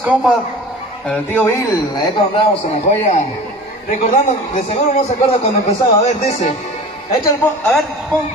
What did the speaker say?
Compa, el tío Bill, allá cuando andábamos en la joya. Recordando, de seguro no se acuerda cuando empezaba. A ver, dice. Échale, a ver, pon.